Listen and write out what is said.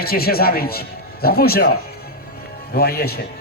Dajcie się zabić. Za późno. Była jesień.